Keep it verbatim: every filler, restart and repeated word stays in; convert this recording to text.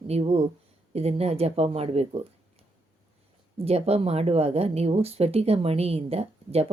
ನೀವು ಇದನ್ನು ಜಪ ಮಾಡಬೇಕು. ಜಪ ಮಾಡುವಾಗ ನೀವು ಸ್ಫಟಿಕ ಮಣಿಯಿಂದ ಜಪ.